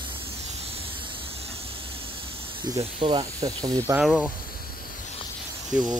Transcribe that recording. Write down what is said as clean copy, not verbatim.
You get full access from your barrel, dual